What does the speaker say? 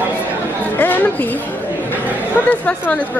And beef. But this restaurant is